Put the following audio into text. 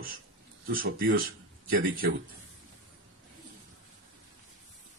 Τους οποίους και δικαιούται.